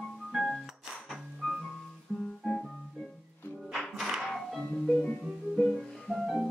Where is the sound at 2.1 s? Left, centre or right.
Left.